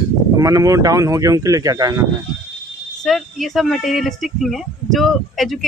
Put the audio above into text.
मनोबल डाउन हो गया, उनके लिए क्या कहना है? सर, ये सब मटेरियलिस्टिक थिंग है जो।